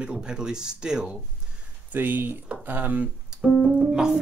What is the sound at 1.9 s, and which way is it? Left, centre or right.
Speech, right.